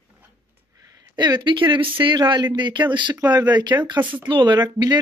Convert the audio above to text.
Evet, bir kere biz seyir halindeyken, ışıklardayken kasıtlı olarak bilerek